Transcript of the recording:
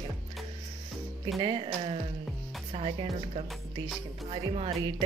പിന്നെ സാരിയാണ് ഉടുക്കാൻ ഉദ്ദേശിക്കുന്നത്. സാരി മാറിയിട്ട്.